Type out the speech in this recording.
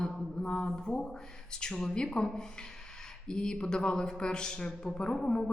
На двох з чоловіком і подавали вперше в паперовому.